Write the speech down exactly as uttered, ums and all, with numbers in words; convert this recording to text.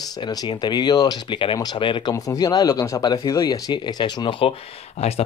En el siguiente vídeo os explicaremos a ver cómo funciona, lo que nos ha parecido, y así echáis un ojo a esta.